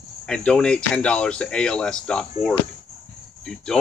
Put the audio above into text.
And donate $10 to als.org. If you